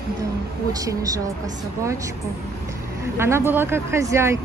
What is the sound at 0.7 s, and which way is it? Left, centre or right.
Speech, centre.